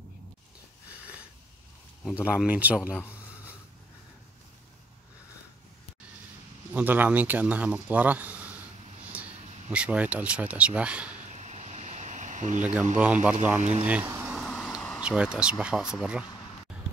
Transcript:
ودول عاملين شغل اهو، ودول عاملين كأنها مقبرة، وشوية شوية أشباح، واللي جنبهم برضو عاملين إيه، شوية أشباح واقفة برا.